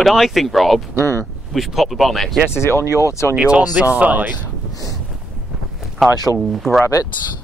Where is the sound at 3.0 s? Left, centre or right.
Left.